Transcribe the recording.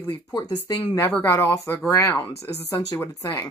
Leave port. This thing never got off the ground is essentially what it's saying.